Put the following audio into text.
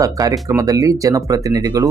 ಕಾರ್ಯಕ್ರಮದಲ್ಲಿ ಜನಪ್ರತಿನಿಧಿಗಳು.